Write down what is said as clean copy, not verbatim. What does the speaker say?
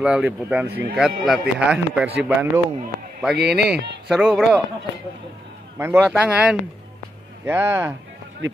Liputan singkat latihan Persib Bandung pagi ini seru, bro. Main bola tangan. Ya. Di.